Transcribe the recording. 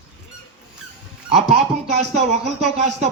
ఆ పాపం కాస్త ఒకరితో కాస్త.